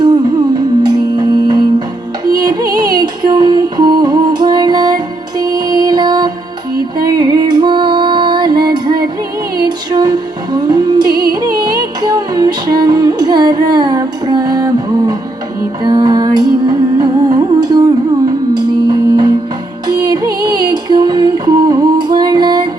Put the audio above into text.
തൊഴുന്നേൻ. ഇരേക്കും കൂവളത്തേല ഇതൾമാല ധരിച്ചും കൊണ്ടിരിക്കും ശങ്കര പ്രഭു ഇതാ ഇന്നു തൊഴുന്നേൻ. ഇരേക്കും കൂവള.